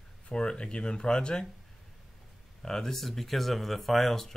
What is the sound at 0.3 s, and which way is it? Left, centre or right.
Speech, centre.